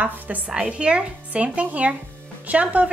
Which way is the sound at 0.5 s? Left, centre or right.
Right.